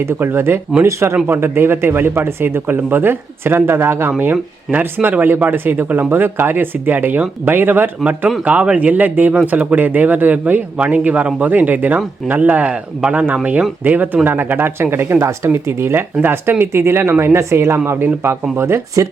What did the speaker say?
செய்து கொள்வது, முனீஸ்வரன் போன்ற தெய்வத்தை வழிபாடு செய்து கொள்ளும்போது சிறந்ததாக அமையும். நரசிம்மர் வழிபாடு செய்து கொள்ளும்போது காரிய சித்தி அடையும். பைரவர் மற்றும் காவல் எல்லை தெய்வம் சொல்லக்கூடிய தெய்வத்தை வணங்கி வரும்போது இன்றைய தினம் நல்ல பலன் அமையும். தெய்வத்துண்டான கடாட்சம் கிடைக்கும் இந்த அஷ்டமி திதியில. அந்த அஷ்டமி திதியில நம்ம என்ன செய்யலாம் அப்படின்னு பார்க்கும்போது,